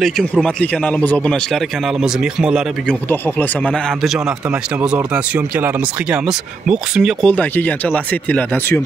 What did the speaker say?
Alaykum, hurmatli kanalimiz obunachilari, kanalimiz mehmonlari. Bugun, xudo xohlasa, mana Andijon avtomashina bozoridan syomkalarimiz qilganmiz. Bu qismga qo'ldan kelgancha Lacetti'lardan syomka.